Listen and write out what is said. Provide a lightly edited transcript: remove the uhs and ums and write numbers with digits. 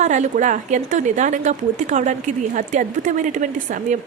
కూడా ఎంతో నిదానంగా పూర్తి కావడానికి ఇది అతి అద్భుతమైనటువంటి సమయం.